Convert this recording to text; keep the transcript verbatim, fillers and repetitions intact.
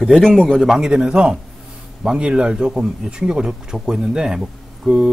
네 종목이 어제 만기되면서 만기일날 조금 충격을 줬, 줬고 했는데, 뭐 그.